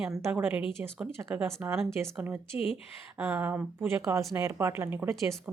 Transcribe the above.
అంతా కూడా రెడీ చేసుకొని చక్కగా స్నానం చేసుకొని వచ్చి పూజ కావాల్సిన ఏర్పాట్లన్నీ కూడా చేసుకున్నాను.